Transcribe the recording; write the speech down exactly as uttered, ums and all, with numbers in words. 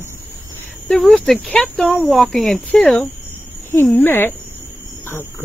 The rooster kept on walking until he met a